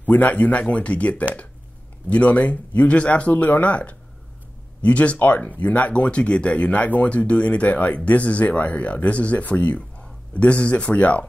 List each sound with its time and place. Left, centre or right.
0.0 s speech: left